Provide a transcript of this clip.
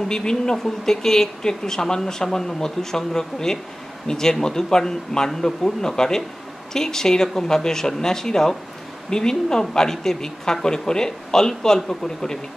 বিভিন্ন ফুল থেকে একটু একটু সামান্য সামান্য মধু সংগ্রহ করে নিজের মধুপান মাণ্ড পূর্ণ করে, ঠিক সেই রকমভাবে সন্ন্যাসীরাও বিভিন্ন বাড়িতে ভিক্ষা করে করে অল্প অল্প করে করে ভিক্ষা।